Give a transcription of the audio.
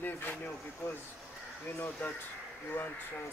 Believe in you because we know that you want us.